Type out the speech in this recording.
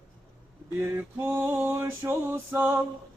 Bir kuş olsam.